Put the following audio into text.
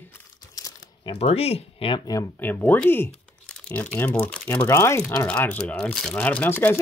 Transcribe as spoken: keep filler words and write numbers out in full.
Amburgey? Am, Am, Amburgey? Am, Amber, Amburgey? I don't know. Honestly, I don't know how to pronounce the guy's